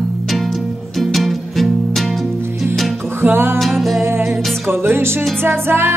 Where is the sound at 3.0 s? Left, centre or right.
Right.